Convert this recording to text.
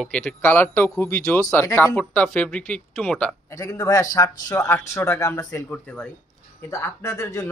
ওকে, এটা কালারটাও খুবই জোস, আর কাপড়টা ফেব্রিক একটু মোটা। এটা কিন্তু ভাইয়া 700-800 টাকা আমরা সেল করতে পারি, কিন্তু আপনাদের জন্য।